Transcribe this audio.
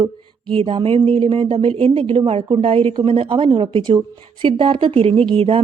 ഗീതാമ്മയും നീലിമയും തമ്മിൽ എന്തെങ്കിലും വഴക്കുണ്ടായിരിക്കുമെന്ന് അവൻ ഉറപ്പിച്ചു. സിദ്ധാർത്ഥ് തിരിഞ്ഞ്.